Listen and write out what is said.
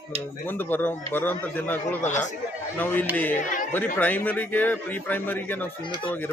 ಮುಂದೆ ಬರೋಂಥ ದಿನಗಳದಾಗ ನಾವು ಇಲ್ಲಿ ಬರೀ ಪ್ರೈಮರಿಗೆ, ಪ್ರೀ ಪ್ರೈಮರಿಗೆ ನಾವು ಸೀಮಿತವಾಗಿ.